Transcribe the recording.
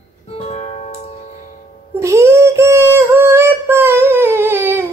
भीगे हुए पल।